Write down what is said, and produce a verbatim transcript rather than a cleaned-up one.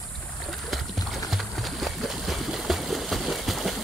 (no speech)